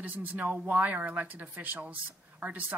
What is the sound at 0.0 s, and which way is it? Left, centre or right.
A woman's voice, right.